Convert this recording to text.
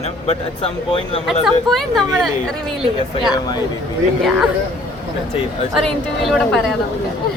But at some point നമ്മൾ At some point നമ്മള് reveal ചെയ്യും. രസകരമായ രീതിയിൽ ചെയ്യും, അത്. ഒരു ഇന്റർവ്യൂയിലൂടെ പറയാം നമുക്ക്.